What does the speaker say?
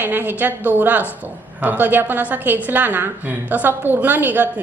आहे ना, ह्याच्यात दोरा असतो, तो कधी आपण असा खेचला ना तसा पूर्ण निघत.